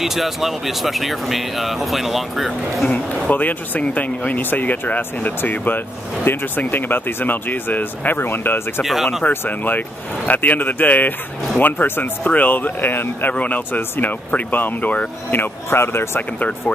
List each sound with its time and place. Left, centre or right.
0.0 s speech: centre
3.3 s speech: left
8.8 s speech: centre
9.5 s speech: left
16.2 s speech: left